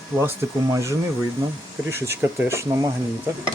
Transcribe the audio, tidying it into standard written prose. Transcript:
Пластику майже не видно. Кришечка теж на магнітах.